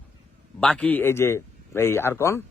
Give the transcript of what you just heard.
বাকি এই যে এই আর কোন।